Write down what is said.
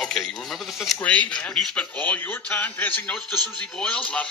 Okay, you remember the fifth grade? Yeah. When you spent all your time passing notes to Susie Boyles? Love.